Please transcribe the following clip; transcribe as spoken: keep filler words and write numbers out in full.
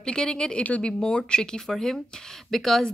Replicating it, it will be more tricky for him because.